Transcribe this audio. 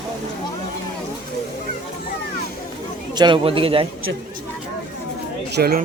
চলো উপর দিকে যাই, চলুন।